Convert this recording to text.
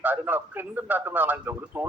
കാര്യങ്ങളൊക്കെ എന്തുണ്ടാക്കുന്നതാണെങ്കിലും ഒരു തൂണ്.